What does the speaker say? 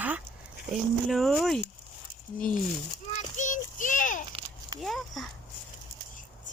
เต็มเลย นี่ Martin. Yeah.